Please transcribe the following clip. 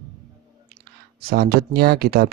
Selanjutnya kita